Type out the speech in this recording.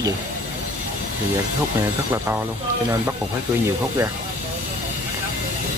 Gì thì cái khúc này rất là to luôn, cho nên bắt buộc phải cưa nhiều khúc ra.